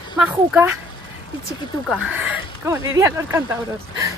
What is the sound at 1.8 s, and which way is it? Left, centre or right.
Speech, centre.